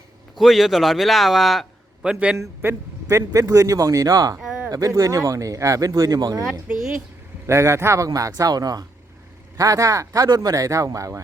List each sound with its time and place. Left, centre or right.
0.3 s a man's voice: centre
2.0 s a man's voice: centre
2.6 s a man's voice: right
4.4 s a sound: centre
4.7 s a man's voice: right
6.7 s a man's voice: centre
7.4 s a man's voice: right